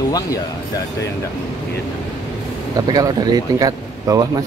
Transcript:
Uang ya tidak ada yang tidak mungkin. Tapi kalau dari tingkat bawah, Mas?